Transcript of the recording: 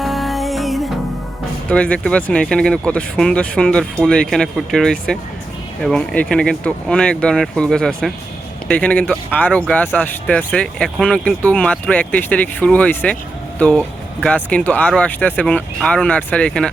তো গাইস দেখতে পাচ্ছেন এখানে কিন্তু কত সুন্দর সুন্দর ফুল এখানে ফুটে রয়েছে এবং এখানে কিন্তু অনেক ধরনের ফুল গাছ আছে। এখানে কিন্তু আরও গাছ আসতে আছে, এখনও কিন্তু মাত্র 31 তারিখ শুরু হয়েছে, তো গাছ কিন্তু আরও আসতে আছে এবং আরও নার্সারি এখানে।